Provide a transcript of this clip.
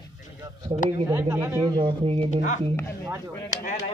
सभी की धड़कनें तेज हो रही है दिल की।